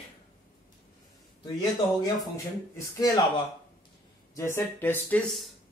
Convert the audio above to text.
तो ये तो हो गया फंक्शन। इसके अलावा जैसे टेस्टिस।